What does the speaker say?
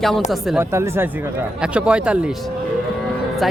কেমন চাচ্ছিলেন? 45 চাইছি কাকা। 145।